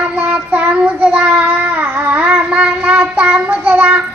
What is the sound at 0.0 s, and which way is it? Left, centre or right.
Child singing, right.